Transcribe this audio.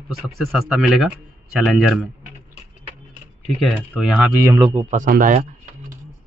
तो सबसे सस्ता मिलेगा चैलेंजर में, ठीक है। तो यहाँ भी हम लोग को पसंद आया।